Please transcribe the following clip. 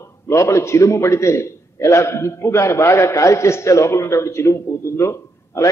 లోపల చిలుము పడితే ఎలా నిప్పు కాని బాగా కాల్చేస్తే లోపల ఉన్నటువంటి చిలుము పోతుందో, అలాగే.